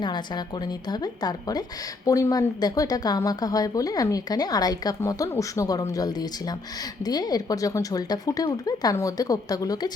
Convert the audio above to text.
নাড়াচাড়া করে নিতে হবে। তারপরে পরিমাণ দেখো, এটা গা মাখা হয় বলে আমি এখানে 2.5 কাপ মতন উষ্ণ গরম জল দিয়েছিলাম। দিয়ে এরপর যখন ঝোলটা ফুটে উঠবে তার মধ্যে কোপ্তাগুলোকে